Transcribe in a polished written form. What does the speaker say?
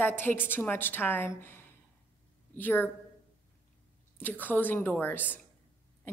That takes too much time. You're closing doors.